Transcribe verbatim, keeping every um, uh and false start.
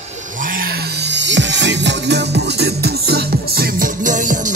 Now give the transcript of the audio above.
Сегодня будет туса, сегодня я.